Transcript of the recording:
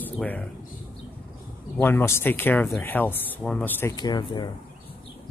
Where one must take care of their health, one must take care of their